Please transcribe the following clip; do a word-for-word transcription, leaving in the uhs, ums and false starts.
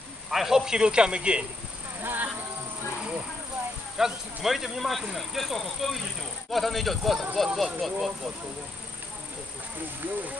I hope he will come again. Сейчас смотрите внимательно. Где сокол? Кто видит его? Вот он идет, вот он, вот, вот, вот, вот, вот.